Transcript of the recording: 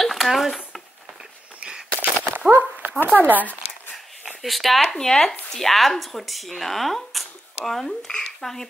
Raus. Hoppala. Wir starten jetzt die Abendroutine und machen jetzt